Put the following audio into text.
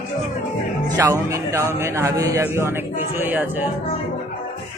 Chowmein টাউমিন হাবি জাবি অনেক কিছুই আছে।